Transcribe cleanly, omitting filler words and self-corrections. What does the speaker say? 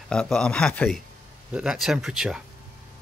But I'm happy that that temperature.